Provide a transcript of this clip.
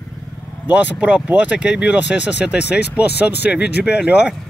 Nossa proposta é que em 1966 possamos servir de melhor.